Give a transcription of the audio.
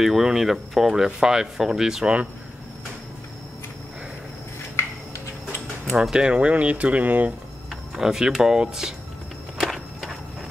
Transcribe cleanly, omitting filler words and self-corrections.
We'll need probably a 5 for this one. Okay, and we'll need to remove a few bolts.